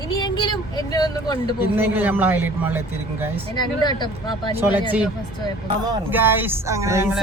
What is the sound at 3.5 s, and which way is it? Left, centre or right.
Speech, centre.